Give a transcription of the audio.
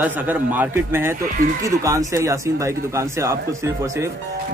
अगर मार्केट में है तो इनकी दुकान से, यासीन भाई की दुकान से आपको सिर्फ और सिर्फ।